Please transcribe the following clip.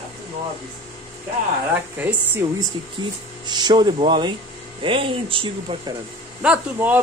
Natu Nobilis. Caraca, esse whisky aqui, show de bola, hein? É antigo pra caramba. Natu.